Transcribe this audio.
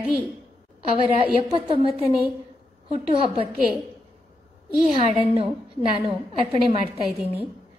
ಅವರ 79ನೇ ಹುಟ್ಟುಹಬ್ಬಕ್ಕೆ ಈ ಹಾಡನ್ನು ನಾನು ಅರ್ಪಣೆ ಮಾಡ್ತಾ ಇದ್ದೀನಿ.